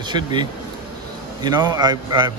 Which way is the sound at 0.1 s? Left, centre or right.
Centre.